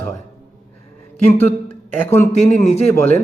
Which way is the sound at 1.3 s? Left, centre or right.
Centre.